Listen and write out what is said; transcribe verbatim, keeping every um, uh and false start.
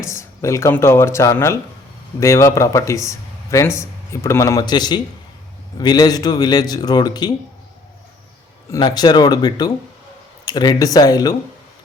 Welcome to our channel Deva Properties. Friends, ఇప్పుడు మనం వచ్చేసి village to village రోడ్కి నక్ష road bit, red సాయిలు.